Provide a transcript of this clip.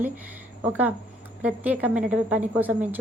ఒక ప్రత్యేకమైనటువంటి పని కోసం.